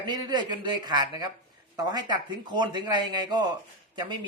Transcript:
นี้เรื่อยๆจนเดือยขาดนะครับ ต่อให้ตัดถึงโคนถึงอะไรยังไงก็จะไม่มี